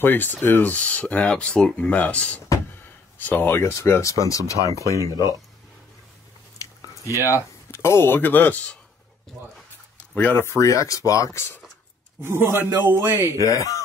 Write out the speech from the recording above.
Place is an absolute mess. So I guess we got to spend some time cleaning it up. Yeah. Oh, look at this. What? We got a free Xbox. What? No way. Yeah.